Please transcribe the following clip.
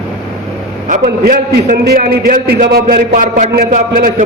आपण द्याल ती संधी आणि द्याल ती जबाबदारी पार पाडण्याचा आपल्याला.